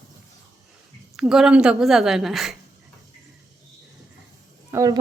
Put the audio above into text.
গরম তো বোঝা যায় না। ওর।